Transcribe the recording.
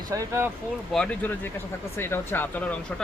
শাড়িটা full body জুড়ে যে কাজটা থাকতেছে, এটা হচ্ছে আঁচলের অংশটা।